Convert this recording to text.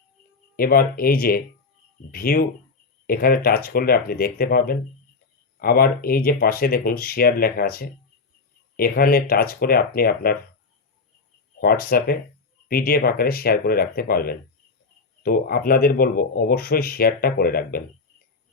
এবার এই যে ভিউ, এখানে টাচ করলে আপনি দেখতে পাবেন। আবার এই যে পাশে দেখুন শেয়ার লেখা আছে, এখানে টাচ করে আপনি আপনার হোয়াটসঅ্যাপে পিডিএফ আকারে শেয়ার করে রাখতে পারবেন। তো আপনাদের বলবো অবশ্যই শেয়ারটা করে রাখবেন।